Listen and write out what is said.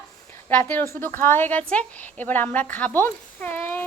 রাতের ওষুধও খাওয়া হয়ে গেছে, এবার আমরা খাবো।